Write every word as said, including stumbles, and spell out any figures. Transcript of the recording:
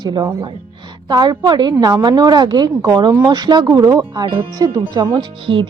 আমার। তারপরে নামানোর আগে গরম মশলা গুঁড়ো আর হচ্ছে দু চামচ ঘি।